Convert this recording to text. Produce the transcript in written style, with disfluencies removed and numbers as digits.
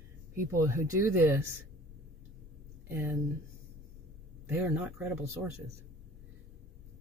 People who do this, and they are not credible sources.